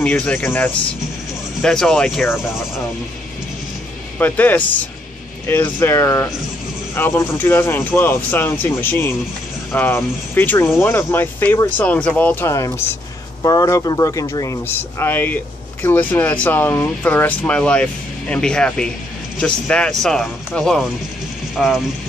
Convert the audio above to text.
Music, and that's all I care about. But this is their album from 2012, Silencing Machine, featuring one of my favorite songs of all times, Borrowed Hope and Broken Dreams. I can listen to that song for the rest of my life and be happy. Just that song alone.